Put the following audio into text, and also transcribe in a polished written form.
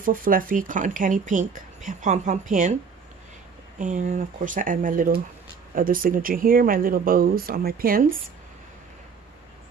Fluffy cotton candy pink pom-pom pin. And of course I add my little other signature here, my little bows on my pins.